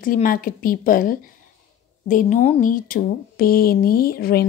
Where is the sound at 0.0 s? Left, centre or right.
Left.